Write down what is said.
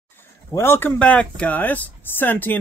Welcome back, guys. Sentient.